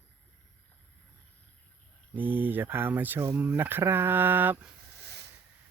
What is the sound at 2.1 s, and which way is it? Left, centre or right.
Speech, right.